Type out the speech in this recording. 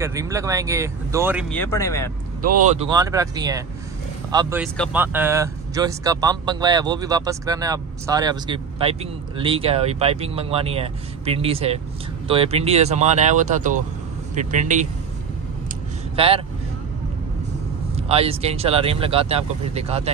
Rim लगवाएंगे। दो rim ये पड़े हुए हैं, दो दुकान पर रख दिए हैं। अब इसका जो इसका पंप मंगवाया वो भी वापस कराना है। अब सारे अब इसकी पाइपिंग लीक है, ये पाइपिंग मंगवानी है पिंडी से। तो ये पिंडी से सामान आया हुआ था, तो फिर पिंडी। खैर आज इसके इंशाल्लाह रिम लगाते हैं, आपको फिर दिखाते हैं।